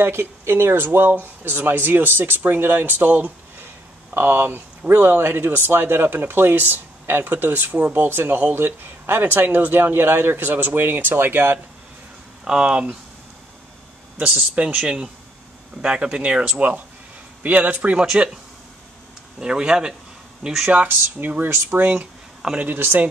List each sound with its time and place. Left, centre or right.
0.0 s speech: right
12.4 s speech: centre
14.5 s speech: right
17.4 s speech: right
18.0 s speech: centre
19.4 s speech: centre
20.6 s speech: right
21.6 s speech: right
21.9 s speech: centre
22.6 s speech: right